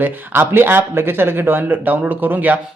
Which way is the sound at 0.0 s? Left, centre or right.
Right.